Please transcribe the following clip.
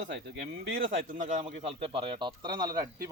Site, ഗംഭീര site എന്നൊക്കെ നമുക്ക് ഈ സ്ഥലത്തെ പറയാം കേട്ടോ. അത്രയും നല്ലൊരു അടിപൊളി.